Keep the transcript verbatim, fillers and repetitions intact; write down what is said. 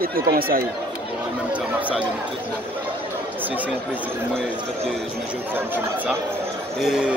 Etno, comment ça y est? Bon, en même temps, je salue tout le monde. C'est un plaisir pour moi, le fait que je me joue à match ça. Et.